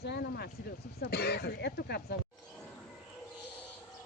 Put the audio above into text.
Jayana ma siro chupchap boi ase, eto kapjago.